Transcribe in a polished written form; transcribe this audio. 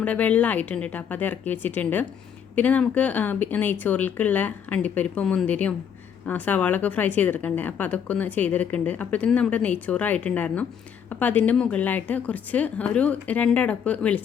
നമ്മുടെ വെള്ളമായിട്ടുണ്ട് കേട്ടോ. അപ്പോൾ അത് ഇറക്കി വെച്ചിട്ടുണ്ട്. പിന്നെ നമുക്ക് നെയ്ച്ചോറിലേക്കുള്ള അണ്ടിപ്പരിപ്പും മുന്തിരിയും സവാളൊക്കെ ഫ്രൈ ചെയ്തെടുക്കണ്ടേ, അപ്പോൾ അതൊക്കെ ഒന്ന് ചെയ്തെടുക്കുന്നുണ്ട്. അപ്പോഴത്തേനും നമ്മുടെ നെയ്ച്ചോറായിട്ടുണ്ടായിരുന്നു. അപ്പോൾ അതിന്റെ മുകളിലായിട്ട് കുറച്ച് ഒരു 2 അടപ്പ് വെളിച്ചെണ്ണ.